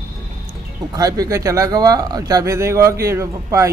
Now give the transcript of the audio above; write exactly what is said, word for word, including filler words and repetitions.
वो खाए पी के चला गवा और चाबी दे गवा कि पप्पा।